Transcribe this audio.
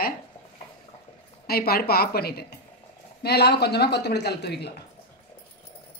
நான் இப்போ அடுப்பை ஆஃப் பண்ணிட்டேன். மேலாக கொஞ்சமாக கொத்தமல்லி தழை தூவிக்கலாம்.